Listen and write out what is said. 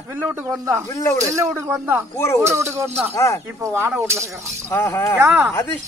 வில்ல வீட்டுக்கு வந்தான், வில்ல வீட்டுக்கு வந்தான், கூரை வீட்டுக்கு வந்தான். இப்ப வாடகை வீட்டுல இருக்கிறான்.